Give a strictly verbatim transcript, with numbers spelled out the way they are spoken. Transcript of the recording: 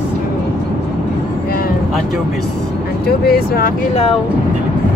Yan. Anchovies. Anchovies, mga kilaw.